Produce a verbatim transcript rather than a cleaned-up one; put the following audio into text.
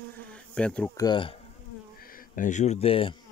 Pentru că în jur de